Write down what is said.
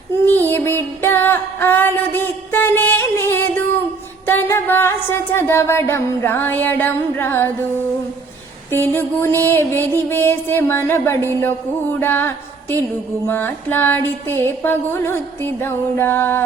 నీ బిడ్డ ఆలుదిత్తనే లేదు, తన భాష చదవడం రాయడం రాదు. తెలుగునే వెలివేసే మన బడిలో కూడా తెలుగు మాట్లాడితే పగులుద్ది దౌడా.